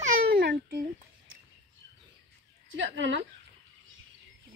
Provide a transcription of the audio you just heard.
ᱪᱤᱠᱟᱹᱜ ᱠᱟᱱᱟ ᱢᱟᱢ?